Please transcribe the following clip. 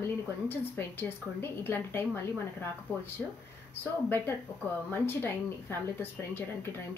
ఫ్యామిలీని కొంచెం స్పెండ్ చేసుకోండి. ఇట్లాంటి టైం మళ్ళీ మనకు రాకపోవచ్చు. సో బెటర్ ఒక మంచి టైంని ఫ్యామిలీతో స్పెండ్ చేయడానికి ట్రై.